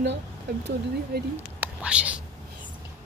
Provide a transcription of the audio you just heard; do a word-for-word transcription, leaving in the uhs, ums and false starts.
No, I'm totally hiding. Watch this.